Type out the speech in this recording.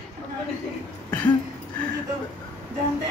मुझे तो जानते।